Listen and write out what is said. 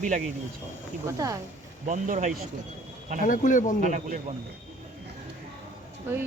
লাগিয়ে দিয়েছে, কি বলবেন? কোথায়? বন্দর হাই স্কুল, খানাকুলের বন্দর। খানাকুলের বন্দর। ওই।